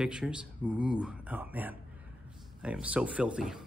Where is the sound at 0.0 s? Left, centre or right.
Centre.